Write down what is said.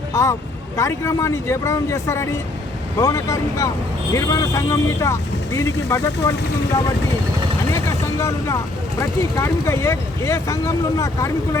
ఆ కార్యక్రమాన్ని జయప్రదం చేస్తారని భవన కార్మిక నిర్మాణ సంఘం మీద దీనికి మద్దతు పలుకుతుంది. కాబట్టి అనేక సంఘాలున్న ప్రతి కార్మిక ఏ సంఘంలో ఉన్న కార్మికులు.